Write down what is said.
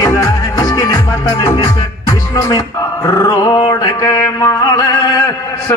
जा रहा है, जिसके निर्माता निर्देशक विष्णु में रोड के माल।